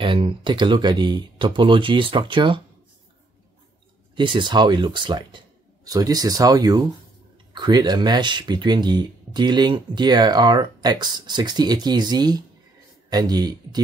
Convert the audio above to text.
And take a look at the topology structure. This is how it looks like. So this is how you create a mesh between the D-Link DIR-X6080Z and the